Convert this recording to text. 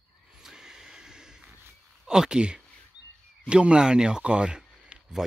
Aki gyomlálni akar, vagy